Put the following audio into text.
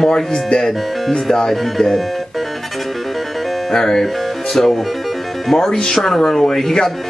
Marty's dead. He's died. He's dead. Alright, so Marty's trying to run away. He got